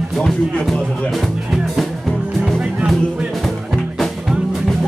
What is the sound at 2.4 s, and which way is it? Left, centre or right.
Music, centre.